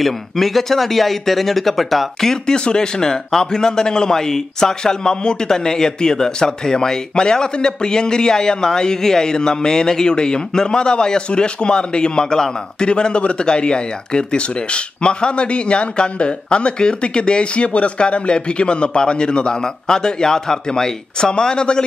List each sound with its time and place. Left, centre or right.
0.0 s speech: centre
2.4 s a man's voice: centre